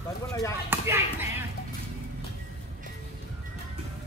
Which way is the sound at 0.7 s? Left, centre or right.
Centre.